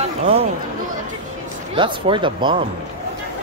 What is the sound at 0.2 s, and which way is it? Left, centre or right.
Speech, centre.